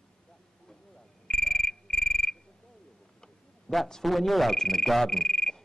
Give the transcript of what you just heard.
That's for when you're out in the garden.